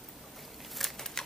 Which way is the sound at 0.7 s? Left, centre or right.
Centre.